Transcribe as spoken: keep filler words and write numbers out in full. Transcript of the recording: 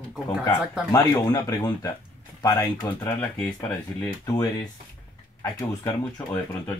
Con Con K, K. exactamente. Mario, una pregunta. Para encontrar la que es para decirle tú eres, ¿hay que buscar mucho o de pronto